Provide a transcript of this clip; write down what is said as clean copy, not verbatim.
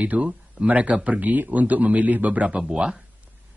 Itu, mereka pergi untuk memilih beberapa buah.